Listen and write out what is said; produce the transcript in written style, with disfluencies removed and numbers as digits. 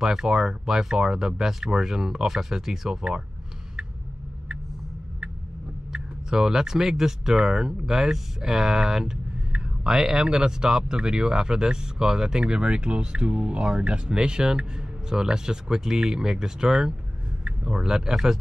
By far, by far the best version of FSD so far. So let's make this turn, guys, and I am gonna stop the video after this because I think we're very close to our destination. So let's just quickly make this turn, or let FSD.